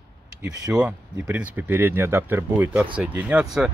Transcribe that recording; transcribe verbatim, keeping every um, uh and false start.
И все. И, в принципе, передний адаптер будет отсоединяться.